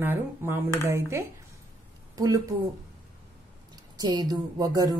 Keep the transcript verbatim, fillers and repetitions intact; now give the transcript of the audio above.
మామూలుగా అయితే పులుపు, చేదు, వగరు.